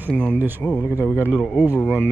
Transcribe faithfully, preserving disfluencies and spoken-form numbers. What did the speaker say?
Thing on this. Oh, look at that. We got a little overrun.